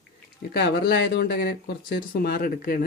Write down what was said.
കവറിലായതുകൊണ്ട് അങ്ങനെ കുറച്ചൊരു സുമാർ എടുക്കുകയാണ്.